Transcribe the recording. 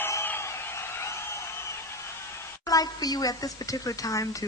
I'd like for you at this particular time to